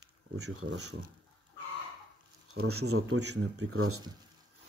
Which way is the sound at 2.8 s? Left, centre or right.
Right.